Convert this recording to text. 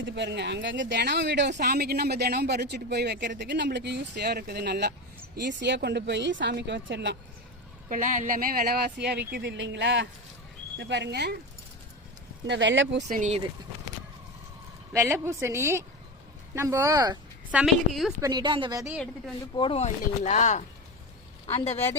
இது பாருங்க, அங்கங்கே தினம் விடும். சாமிக்கு நம்ம தினமும் பறிச்சுட்டு போய் வைக்கிறதுக்கு நம்மளுக்கு யூஸியாக இருக்குது. நல்லா ஈஸியாக கொண்டு போய் சாமிக்கு வச்சிடலாம். இப்போல்லாம் எல்லாமே விலைவாசியாக விற்கிது இல்லைங்களா? இது பாருங்க, இந்த வெள்ளை பூசணி. இது வெள்ளை பூசணி நம்ம சமையலுக்கு யூஸ் பண்ணிவிட்டு அந்த விதையை எடுத்துகிட்டு வந்து போடுவோம் இல்லைங்களா? அந்த விதை.